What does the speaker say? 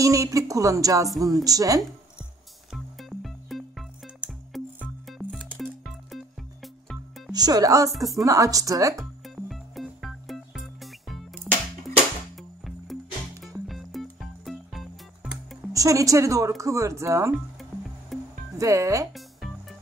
İğne iplik kullanacağız bunun için. Şöyle ağız kısmını açtık. Şöyle içeri doğru kıvırdım ve